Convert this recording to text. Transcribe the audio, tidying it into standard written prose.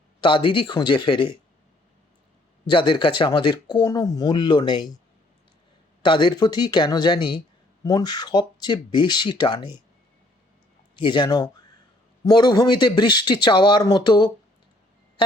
তাদেরই খুঁজে ফেরে যাদের কাছে আমাদের কোনো মূল্য নেই। তাদের প্রতি কেন জানি মন সবচেয়ে বেশি টানে। এ যেন মরুভূমিতে বৃষ্টি চাওয়ার মতো।